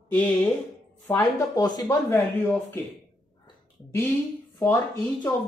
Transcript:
A, find the possible value of k. B, for each of